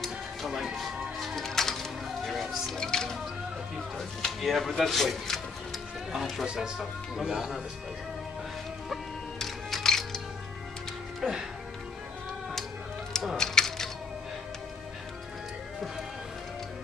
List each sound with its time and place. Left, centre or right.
0.0 s music: centre
2.8 s a sound: centre
4.4 s music: centre
6.4 s speech: centre
8.8 s music: centre
11.2 s music: centre
13.4 s music: centre